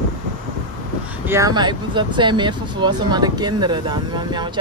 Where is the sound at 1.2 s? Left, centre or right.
Centre.